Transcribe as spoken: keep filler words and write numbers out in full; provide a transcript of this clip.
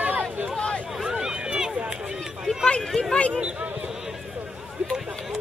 Keep fighting, keep fighting.